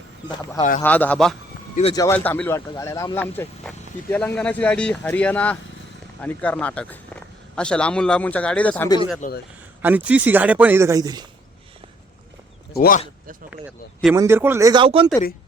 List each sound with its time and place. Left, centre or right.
0.8 s speech: centre
1.7 s speech: left
2.0 s a man's voice: centre
9.2 s a man's voice: left
9.8 s speech: centre
12.7 s speech: left
14.2 s speech: centre